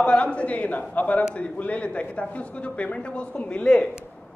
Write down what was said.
आराम से जाइए ना, आप आराम से जाइए, वो ले लेता है कि ताकि उसको जो पेमेंट है वो उसको मिले।